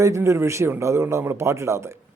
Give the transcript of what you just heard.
റൈറ്റിന്റെ ഒരു വിഷയമുണ്ട്, അതുകൊണ്ടാണ് നമ്മൾ പാട്ടിടാത്തത്.